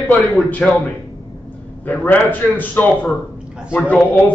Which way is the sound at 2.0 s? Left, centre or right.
Left.